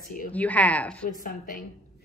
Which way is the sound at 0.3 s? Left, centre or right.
Centre.